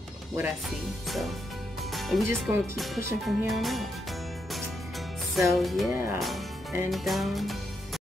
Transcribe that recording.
what I see. So, and we're just going to keep pushing from here on out. So yeah, and.